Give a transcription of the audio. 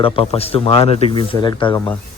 ನೋಡಪ್ಪ, ಫಸ್ಟ್ ಮಹಾನಟಿಗೆ ನೀನು ಸೆಲೆಕ್ಟ್ ಆಗಮ್ಮ.